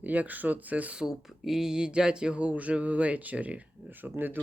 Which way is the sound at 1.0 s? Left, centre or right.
Centre.